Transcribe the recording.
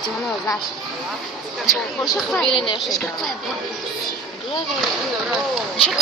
Ono, znaš. Znaš kakva je borba? Gledaj, Znaš.